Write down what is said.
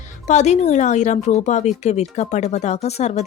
17,000 ரூபாவிற்கு விற்கப்படுவதாக சர்வதேச.